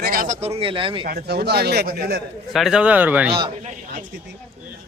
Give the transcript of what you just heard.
असं करून गेले आम्ही. 14,500 रुपयांनी. आज किती?